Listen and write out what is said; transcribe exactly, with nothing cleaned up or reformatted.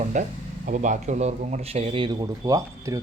ഉണ്ട്. അപ്പോൾ ബാക്കിയുള്ളവർക്കും കൂടെ ഷെയർ ചെയ്ത് കൊടുക്കുക. ഒത്തിരി.